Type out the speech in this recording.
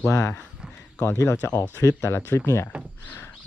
ว่าก่อนที่เราจะออกทริปแต่ละทริปเนี่ย